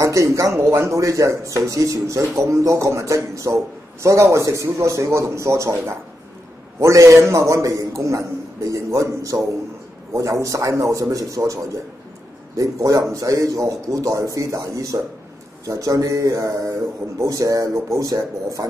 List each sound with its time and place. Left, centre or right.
0.0 s a man's voice: right